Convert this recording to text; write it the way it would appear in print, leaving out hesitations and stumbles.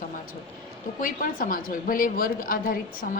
સમાજ હોય, તો કોઈ પણ સમાજ હોય, ભલે વર્ગ આધારિત સમાજ.